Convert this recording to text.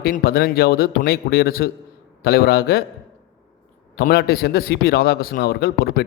நாட்டின் 15வது துணை குடியரசுத் தலைவராக தமிழ்நாட்டை சேர்ந்த சிபி ராதாகிருஷ்ணன் அவர்கள்.